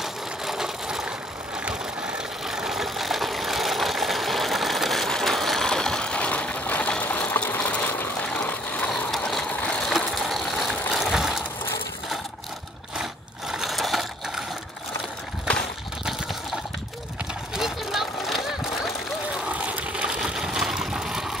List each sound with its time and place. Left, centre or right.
0.0 s ratchet: centre
1.6 s vehicle: centre
9.1 s ratchet: centre
9.5 s ratchet: centre
9.8 s ratchet: centre
12.9 s a sound: centre
17.6 s a sound: centre
19.5 s sewing machine: centre